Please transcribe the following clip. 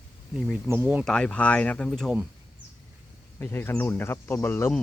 นี่มีมะม่วงตายพายนะครับท่านผู้ชม ไม่ใช่ขนุนนะครับ ต้นบะเริ่ม